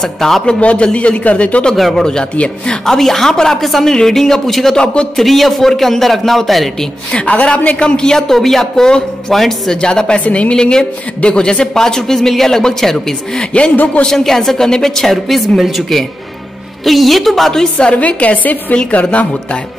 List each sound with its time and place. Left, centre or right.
0.0 s a man's voice: centre
0.5 s a woman's voice: left
1.7 s a man's voice: centre
2.3 s a woman's voice: left
2.7 s a man's voice: centre
7.2 s a man's voice: left; by 9.8 s centre
9.8 s a man's voice: centre
10.2 s a woman's voice: left
10.5 s a man's voice: centre
13.5 s a woman's voice: left
14.0 s a man's voice: centre
17.9 s a woman's voice: left